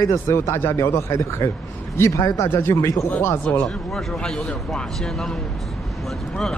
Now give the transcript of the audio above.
的时候大家聊得嗨得很，一拍大家就没有话说了。直播的时候还有点话，现在当中我不知道咋。